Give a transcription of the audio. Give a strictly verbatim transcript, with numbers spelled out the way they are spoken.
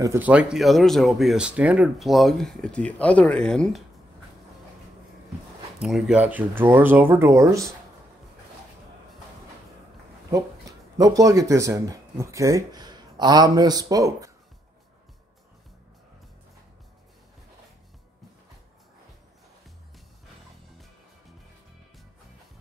And if it's like the others, there will be a standard plug at the other end. And we've got your drawers over doors. Oh, no plug at this end. Okay, I misspoke.